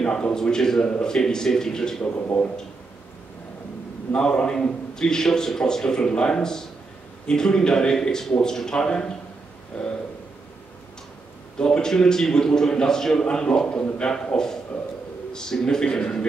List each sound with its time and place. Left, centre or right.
0.0 s a man's voice: centre
4.1 s a man's voice: centre
11.5 s a man's voice: centre